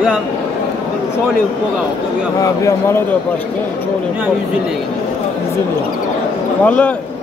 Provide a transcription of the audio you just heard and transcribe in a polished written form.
Bu ham 3 oylik bo'lgan aka, bu ham. Ha, bu ham молодой почти, 3 oylik. Bu ham 100 yillik. 100 yillik. Valla.